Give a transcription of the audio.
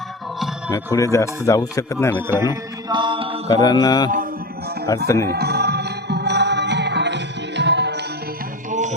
मी पुढे जास्त जाऊ शकत नाही मित्रांनो, कारण अडचणी.